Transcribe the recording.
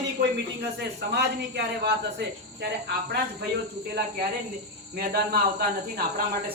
કોઈ મીટિંગ હશે, સમાજની ક્યારે વાત હશે, ત્યારે આપણા જ ભાઈઓ ચૂંટેલા ક્યારે મેદાનમાં આવતા નથી ને આપણા માટે.